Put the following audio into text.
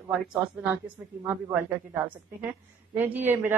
White sauce बना के उसमें कीमा भी बॉयल करके डाल सकते हैं। नहीं जी, ये मेरा।